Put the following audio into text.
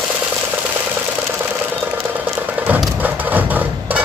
(no speech)